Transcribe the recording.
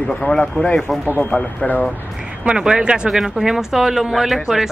Y cogemos la oscura y fue un poco palo, pero... Bueno, pues el caso que nos cogimos todos los muebles por